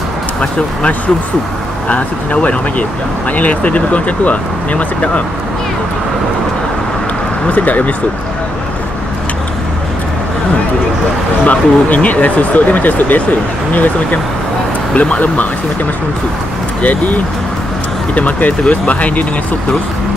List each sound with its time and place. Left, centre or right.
0.4 s speech: left
7.4 s speech: left
11.4 s speech: left
15.0 s speech: left
16.8 s speech: left